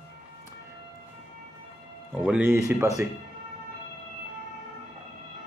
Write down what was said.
On va les laisser passer.